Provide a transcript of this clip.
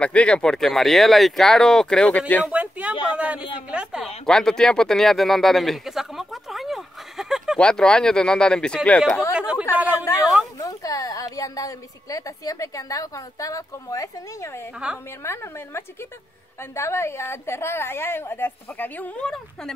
Practiquen porque Mariela y Caro creo que tienen un buen tiempo andar en bicicleta. ¿Cuánto tiempo tenías de no andar en bicicleta? Quizás como 4 años. 4 años de no andar en bicicleta. Yo nunca había andado en bicicleta. Siempre que andaba cuando estaba como ese niño, como mi hermano, el más chiquito, andaba a enterrar allá, porque había un muro donde